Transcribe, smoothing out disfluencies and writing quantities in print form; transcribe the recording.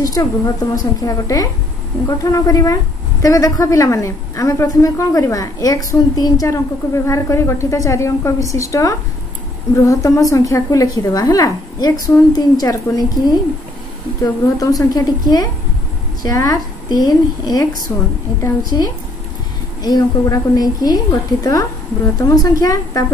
ବିଶିଷ୍ଟ ବୃହତ୍ତମ ସଂଖ୍ୟା ଗୋଟେ ଗଠନ କରିବା। ତେବେ ଦେଖ ପିଲାମାନେ, ଆମେ ପ୍ରଥମେ କ'ଣ କରିବା? 1034 ଅଙ୍କକୁ ବ୍ୟବହାର କରି ଗଠିତ ଚାରି ଅଙ୍କ ବିଶିଷ୍ଟ ବୃହତ୍ତମ ସଂଖ୍ୟାକୁ ଲେଖିଦେବା। ହେଲା, 1034କୁ ନେଇକି ଯୋଉ ବୃହତ୍ତମ ସଂଖ୍ୟାଟି କିଏ? 4310। ଏଇଟା ହେଉଛି ଏଇ ଅଙ୍କ ଗୁଡ଼ାକୁ ନେଇକି ଗଠିତ ବୃହତ୍ତମ ସଂଖ୍ୟା। ତାପରେ।